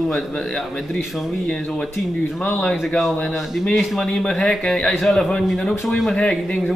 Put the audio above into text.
Met Dries van Wie en zo, 10.000 man langs de kant. En die meesten waren helemaal gek. En jij zelf vond die dan ook zo helemaal gek. Ik denk zo.